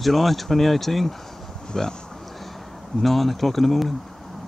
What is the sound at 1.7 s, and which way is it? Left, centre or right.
Speech, centre.